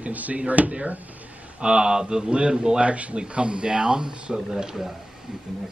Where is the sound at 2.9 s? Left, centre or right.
Right; by 4.8 s centre.